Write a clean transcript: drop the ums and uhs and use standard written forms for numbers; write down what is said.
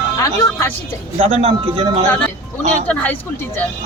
আমি ওর ফাঁসি চাই। দাদার নাম কি জেনে মারা? দাদা, উনি একজন high school teacher.